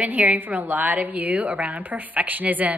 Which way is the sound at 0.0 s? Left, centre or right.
Right.